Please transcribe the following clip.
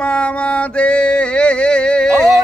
ماواں دے۔ او۔